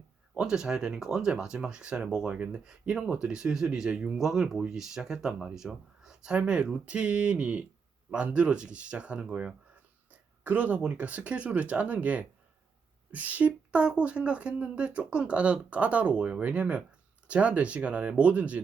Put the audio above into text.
언제 자야 되니까 언제 마지막 식사를 먹어야겠네. 이런 것들이 슬슬 이제 윤곽을 보이기 시작했단 말이죠. 삶의 루틴이 만들어지기 시작하는 거예요. 그러다 보니까 스케줄을 짜는 게 쉽다고 생각했는데 조금 까다로워요. 왜냐면 제한된 시간 안에 뭐든지.